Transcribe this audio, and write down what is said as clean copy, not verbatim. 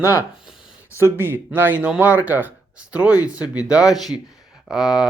На собі на іномарках, строїть собі дачі.